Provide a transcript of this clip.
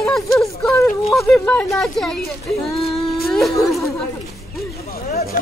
उसको भी, वो भी मरना चाहिए।